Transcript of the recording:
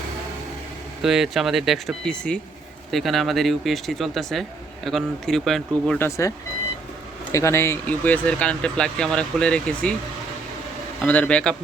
তো এই হচ্ছে আমাদের ডেস্কটপ পিসি। তো এখানে আমাদের ইউপিএসটি চলতেছে, এখন 3.2 ভোল্ট আছে। এখানে ইউপিএস এর কারেন্টের প্লাগটি আমরা খুলে রেখেছি আমাদের ব্যাকআপ।